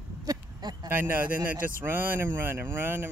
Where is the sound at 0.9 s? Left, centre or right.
Right.